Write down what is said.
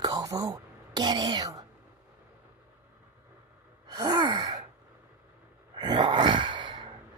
Kovu, get him!